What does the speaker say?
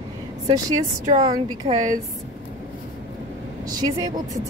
So she is strong because she's able to